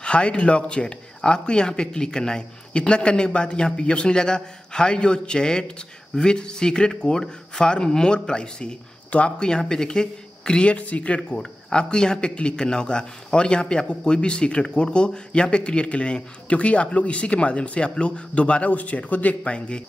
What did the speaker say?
Hide lock chat, आपको यहाँ पे क्लिक करना है। इतना करने के बाद यहाँ पे ये ऑप्शन मिलेगा hide your chats with secret code for more privacy. तो आपको यहाँ पे देखिए create secret code, आपको यहाँ पे क्लिक करना होगा और यहाँ पे आपको कोई भी सीक्रेट कोड को यहाँ पे क्रिएट कर लेना है, क्योंकि आप लोग इसी के माध्यम से आप लोग दोबारा उस चैट को देख पाएंगे।